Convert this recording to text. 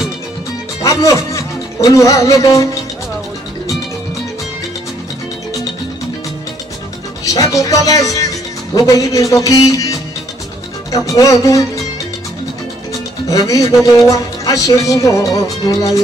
Pablo Olúwa ló mọ́. Ṣẹ́gun Bọ́lẹ́sì gbogbo yìí ni mo kí ẹ̀kú ọdún. Ẹ̀mí gbogbo wa á ṣe púpọ̀ ọdún láyé.